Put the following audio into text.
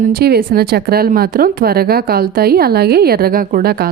నుంచి వేసిన చక్రాలు మాత్రం త్వరగా కాలుతాయి, అలాగే ఎర్రగా కూడా కాలుతాయి.